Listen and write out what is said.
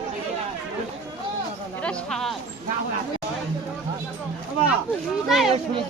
এটা শাক।